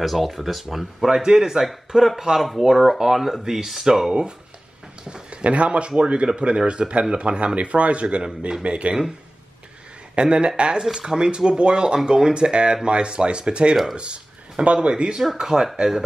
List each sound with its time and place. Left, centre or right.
0.0 s speech: centre
5.1 s speech: right
10.1 s speech: right
15.3 s speech: centre